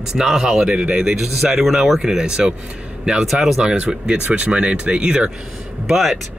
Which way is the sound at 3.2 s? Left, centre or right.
Centre.